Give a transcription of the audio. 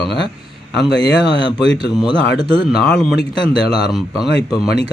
அங்கே ஏலம் போயிட்டு இருக்கும்போது அடுத்தது 4 மணிக்கு தான் இந்த ஏலம் ஆரம்பிப்பாங்க. இப்போ மணி.